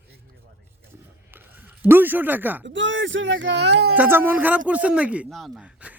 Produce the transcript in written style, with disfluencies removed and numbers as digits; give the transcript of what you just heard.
200 টাকা। 200 টাকা। চাচা মন খারাপ করছেন নাকি? না না।